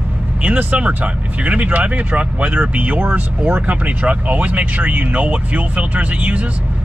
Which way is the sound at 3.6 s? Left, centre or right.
Right.